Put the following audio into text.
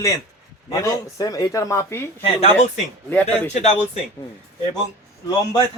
Length. মানে same এইটার মাপই। হ্যাঁ, ডাবল সিঙ্ক, এটা হচ্ছে ডাবল সিঙ্ক এবং লম্বায়।